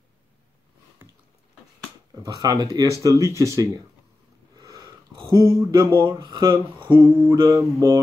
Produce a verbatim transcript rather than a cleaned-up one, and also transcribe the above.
We gaan het eerste liedje zingen. Goedemorgen, goedemorgen.